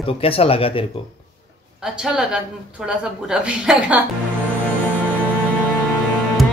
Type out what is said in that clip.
तो कैसा लगा तेरे को? अच्छा लगा, थोड़ा सा बुरा भी लगा।